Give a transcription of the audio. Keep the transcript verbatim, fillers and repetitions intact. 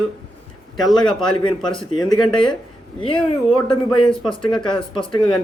తెల్లగా పాలిపోయిన పరిస్థితి. ఎందుకంటే ఏమి ఓటమి భయం స్పష్టంగా స్పష్టంగా.